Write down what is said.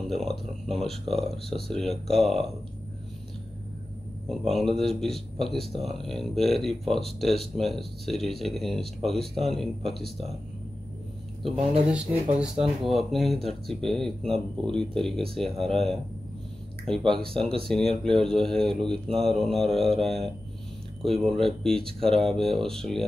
Vande Mataram, नमस्कार, सत श्री अकाल। Bangladesh beat Pakistan in very first test match series against Pakistan in Pakistan. तो बांग्लादेश ने पाकिस्तान को अपने ही धरती पे इतना बुरी तरीके से हराया। अभी पाकिस्तान का सीनियर प्लेयर जो है, लोग इतना रोना रो रहा है, कोई बोल रहा है पिच खराब है, ऑस्ट्रेलिया।